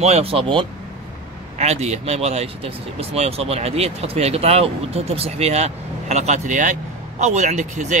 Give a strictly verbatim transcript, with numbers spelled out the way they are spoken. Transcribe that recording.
مويه وصابون عادية، ما يبغى لها اي شيء، بس مويه وصابون عادية تحط فيها قطعه وتمسح فيها حلقات الياي، أو إذا عندك زيت.